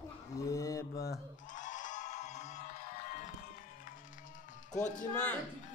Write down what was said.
Еба. Котима.